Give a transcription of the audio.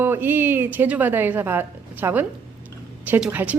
이 제주 바다에서 잡은 제주 갈치.